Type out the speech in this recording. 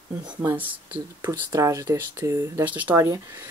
Um romance por detrás desta história.